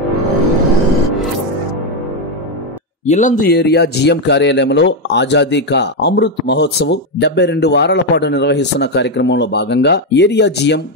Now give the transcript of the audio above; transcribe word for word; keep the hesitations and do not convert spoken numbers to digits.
Yellandu area GM కార్యాలయంలో ఆజాదీ కా అమృత్ మహోత్సవ్ డెబ్బై రెండు వారాల పాటు నిర్వహిస్తున్న కార్యక్రమంలో భాగంగా ఏరియా జీఎం.